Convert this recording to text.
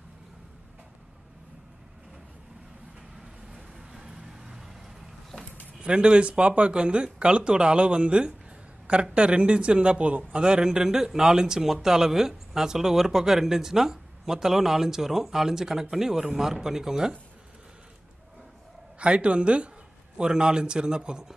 2 வயசு பாப்பாவுக்கு வந்து கழுத்தோட அளவு வந்து கரெக்டாக 2 இன்ச்சு இருந்தால் போதும். அதாவது 2 2 4 இன்ச்சு மொத்த அளவு. நான் சொல்கிற ஒரு பக்கம் 2 இன்ச்சுனா மொத்த அளவு 4 இன்ச்சு வரும். 4 இன்ச்சு கனெக்ட் பண்ணி ஒரு மார்க் பண்ணிக்கோங்க. ஹைட்டு வந்து ஒரு 4 இன்ச்சு இருந்தால் போதும்.